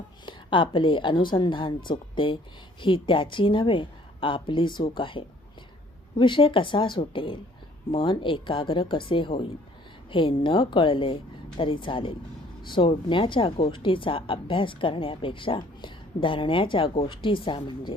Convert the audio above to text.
आपले अनुसंधान चुकते ही त्याची नव्हे, आपली चूक आहे. विषय कसा सुटेल, मन एकाग्र कसे होईल हे न कळले तरी चालेल. सोडण्याच्या गोष्टीचा अभ्यास करण्यापेक्षा धरण्याच्या गोष्टीचा म्हणजे.